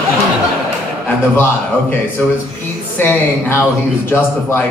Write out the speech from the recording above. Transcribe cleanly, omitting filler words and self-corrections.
And Nevada. Okay, so is Pete saying how he's justifying